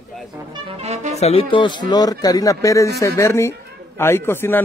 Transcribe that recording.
Saludos, Flor Karina Pérez, dice Bernie, ahí cocinan.